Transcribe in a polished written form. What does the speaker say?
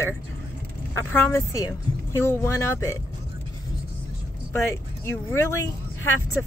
I promise you, he will one-up it. But you really have to